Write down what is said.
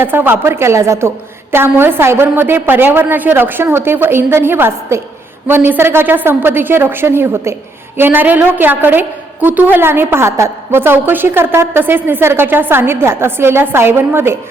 याचा वापर केला जातो. त्यामुळे सायबरमध्ये पर्यावरणाचे रक्षण होते व इंधनही वाचते व निसर्गाच्या संपत्तीचे रक्षणही होते. येणारे लोक याकडे कुतूहलाने पाहतात व चौकशी करतात. तसेच निसर्गाच्या सानिध्यात असलेल्या सायबनमध्ये.